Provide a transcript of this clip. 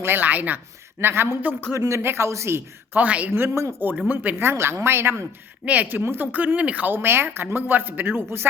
หลายๆ น่ะนะคะ มึงต้องคืนเงินให้เขาสิ เขาให้เงินมึง โอนให้มึงเป็นทางหลังไมค์นำ แน่จริงมึงต้องคืนเงินให้เขาแหม คันมึงว่าสิเป็นลูกผู้ช